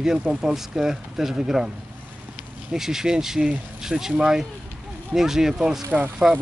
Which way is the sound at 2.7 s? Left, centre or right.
Centre.